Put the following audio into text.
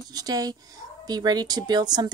Day. Be ready to build something.